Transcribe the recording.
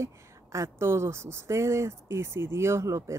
A todos ustedes y si Dios lo permite.